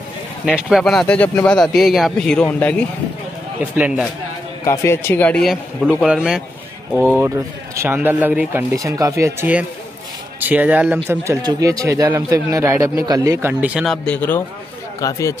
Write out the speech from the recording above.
Next पे अपन आते हैं जो अपने पास आती है यहाँ पे हीरो होंडा की स्प्लेंडर। काफ़ी अच्छी गाड़ी है, ब्लू कलर में और शानदार लग रही है, कंडीशन काफ़ी अच्छी है। 6000 लमसम चल चुकी है, 6000 लमसम इसने राइड अपनी कर ली है। कंडीशन आप देख रहे हो काफ़ी अच्छी।